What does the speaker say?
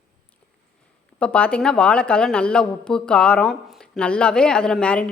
இப்போ பார்த்திங்கன்னா வாழைக்காயில் நல்லா உப்பு காரம் நல்லாவே அதில் மேரினேட்.